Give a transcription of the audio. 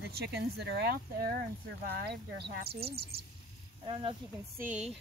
The chickens that are out there and survived are happy. I don't know if you can see.